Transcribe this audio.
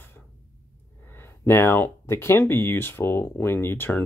Now, they can be useful when you turn